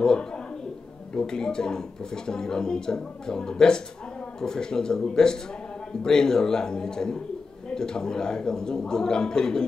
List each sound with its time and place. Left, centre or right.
0.0 s speech: centre